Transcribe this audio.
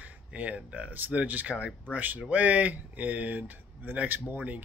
And so then I just kind of brushed it away, and the next morning